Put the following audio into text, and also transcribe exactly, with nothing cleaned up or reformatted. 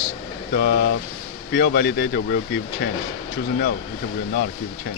The bill validator will give change. Choose no, it will not give change.